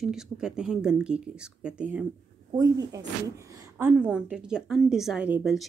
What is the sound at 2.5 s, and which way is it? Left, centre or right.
A woman's voice, centre.